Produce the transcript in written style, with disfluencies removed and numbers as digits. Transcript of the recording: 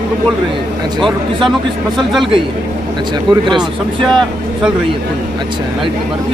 तो बोल रहे हैं। अच्छा। और किसानों की फसल जल गई है। अच्छा, पूरी तरह से समस्या चल रही है पूरी। अच्छा, लाइट के बारे में।